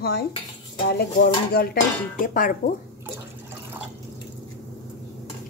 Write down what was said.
হয় তাহলে গরম জলটাই দিতে পারবো।